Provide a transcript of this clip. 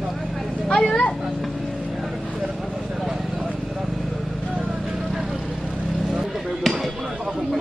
Ayo.